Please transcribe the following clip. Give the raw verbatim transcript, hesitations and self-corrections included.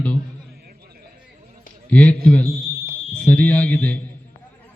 A twelve ಸರಿಯಾಗಿದೆ.